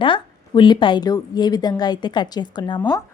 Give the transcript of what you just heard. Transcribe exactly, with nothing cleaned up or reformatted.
ఉల్లిపాయలు ఏ విధంగా అయితే కట్ చేసుకున్నామో.